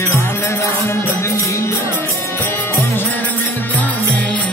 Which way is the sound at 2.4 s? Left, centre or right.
Left.